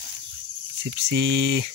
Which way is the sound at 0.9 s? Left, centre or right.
Right.